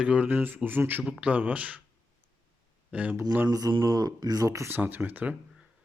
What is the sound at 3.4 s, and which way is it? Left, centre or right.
Speech, right.